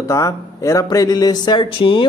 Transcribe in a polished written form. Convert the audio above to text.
Tá? Era pra ele ler certinho.